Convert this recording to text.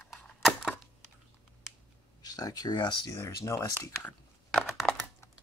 Just out of curiosity, there's no SD card.